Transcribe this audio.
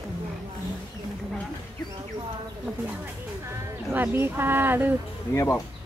สวัสดีค่ะลูก เฮียบอก